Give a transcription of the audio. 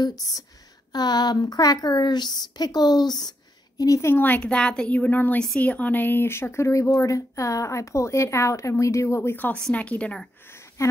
Crackers, pickles, anything like that that you would normally see on a charcuterie board. I pull it out and we do what we call snacky dinner. And